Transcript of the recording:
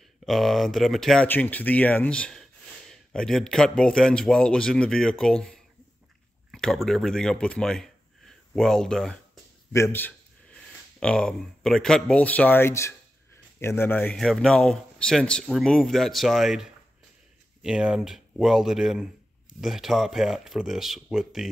that I'm attaching to the ends. I did cut both ends while it was in the vehicle. Covered everything up with my weld bibs. But I cut both sides, and then I have now since removed that side and welded in the top hat for this with the